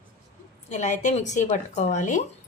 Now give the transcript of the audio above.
ఇలా అయితే మిక్సీ పట్టుకోవాలి.